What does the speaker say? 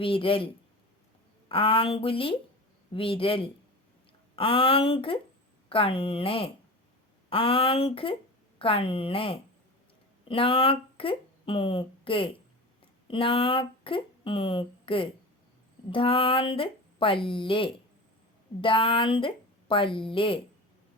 വിരൽ, ആങ്കുലി വിരൽ. ആങ്ക് കണ്ണ്, ആങ്ക് കണ്ണ്. നാക്ക് മൂക്ക്, നാക്ക് മൂക്ക്. ദാന്ത് പല്ല്, ദാന്ത് പല്ല്.